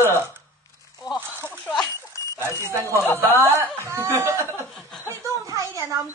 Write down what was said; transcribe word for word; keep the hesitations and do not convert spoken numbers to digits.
哇，好帅！来，第三个 pose，三。可以动态一点的，我们。